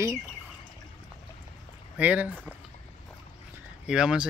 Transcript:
Miren. Y vamos a